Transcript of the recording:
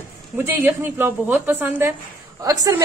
मुझे यखनी पुलाव बहुत पसंद है। अक्सर।